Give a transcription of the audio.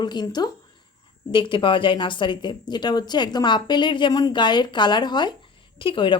কিন্তু দেখতে পাওয়া যায় নার্সারিতে, যেটা হচ্ছে একদম আপেলের যেমন গায়ের কালার হয় ঠিক ওই রকম।